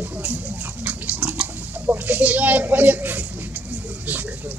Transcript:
បងទៅយកឲ្យទៀត។